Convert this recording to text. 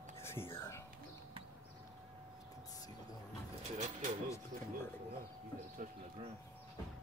Is here. You can see the roof. See, that's still loose. It's loose. You got to touch the ground.